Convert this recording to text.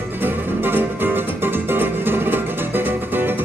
(no speech)